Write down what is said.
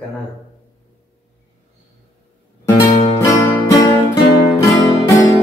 Canal.